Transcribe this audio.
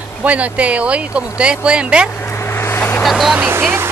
Bueno, hoy, como ustedes pueden ver, aquí está toda mi gente.